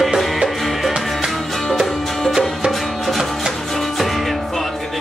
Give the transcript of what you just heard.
Som sehen fort in.